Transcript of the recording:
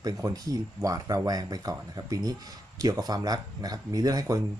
เป็นคนที่หวาดระแวงไปก่อนนะครับ ปีนี้เกี่ยวกับความรักนะครับ มีเรื่องให้คน